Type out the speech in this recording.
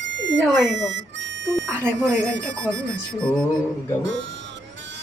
জামাই বাবু, তুমি আরেকবার এই গানটা করো না, শুনি। ও, গাবো।